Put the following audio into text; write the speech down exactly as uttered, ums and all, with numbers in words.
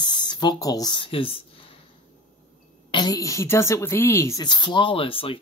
Vocals, his, and he, he does it with ease. It's flawless. Like.